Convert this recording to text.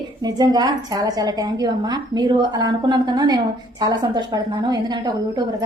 నిజంగా చాలా చాలా thank you అమ్మా. మీరు అలా అనుకున్నందుకన్నా నేను చాలా సంతోషపడుతున్నాను. ఎందుకంటే ఒక యూట్యూబర్గా.